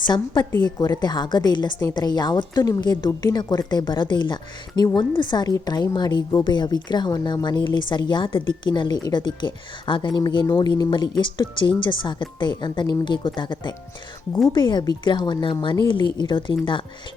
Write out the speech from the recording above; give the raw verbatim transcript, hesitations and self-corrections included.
ಸಂಪತ್ತಿಗೆ ಕೊರತೆ ಆಗೋದೇ ಇಲ್ಲ ಸ್ನೇಹಿತರೆ. ಯಾವತ್ತೂ ನಿಮಗೆ ದುಡ್ಡಿನ ಕೊರತೆ ಬರೋದೇ ಇಲ್ಲ. ನೀವು ಒಂದು ಸಾರಿ ಟ್ರೈ ಮಾಡಿ ಗೂಬೆಯ ವಿಗ್ರಹವನ್ನು ಮನೆಯಲ್ಲಿ ಸರಿಯಾದ ದಿಕ್ಕಿನಲ್ಲಿ ಇಡೋದಕ್ಕೆ, ಆಗ ನಿಮಗೆ ನೋಡಿ ನಿಮ್ಮಲ್ಲಿ ಎಷ್ಟು ಚೇಂಜಸ್ ಆಗುತ್ತೆ ಅಂತ ನಿಮಗೆ ಗೊತ್ತಾಗುತ್ತೆ. ಗೂಬೆಯ ವಿಗ್ರಹವನ್ನು ಮನೆಯಲ್ಲಿ ಇಡೋದ್ರಿಂದ.